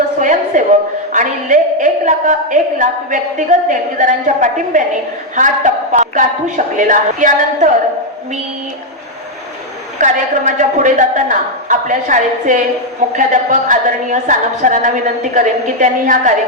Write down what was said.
स्वयंसेवक आणि 1 लाख व्यक्तिगत देणगीदारांच्या पाठिंब्याने हा टप्पा गाठू शकलेला आहे. यानंतर मी कार्यक्रमाच्या पुढे जाताना आपल्या शाळेचे मुख्याध्यापक आदरणीय सानप सरांना विनंती करेन की त्यांनी ह्या कार्य.